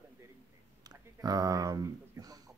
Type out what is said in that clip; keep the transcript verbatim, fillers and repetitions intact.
Um,